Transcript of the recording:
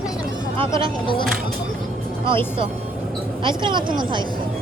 아, 그래? 녹으니까. 어, 있어. 아이스크림 같은 건 다 있어.